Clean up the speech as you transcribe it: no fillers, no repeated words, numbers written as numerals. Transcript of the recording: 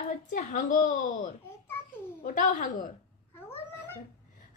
হচ্ছে হাঙ্গর। ওটাও হাঙ্গর।